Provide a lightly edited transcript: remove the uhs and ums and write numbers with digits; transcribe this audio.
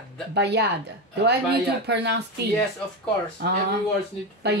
Bayad. Do I need to pronounce D? Yes, of course. Every word need to pronounce.